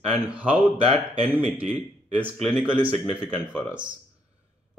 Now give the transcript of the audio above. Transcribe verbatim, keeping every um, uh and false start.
And how that enmity is clinically significant for us.